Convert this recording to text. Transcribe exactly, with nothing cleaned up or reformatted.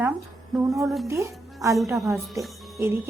নুন হলুদ দিয়ে আলুটা ভাজতে। এদিকে।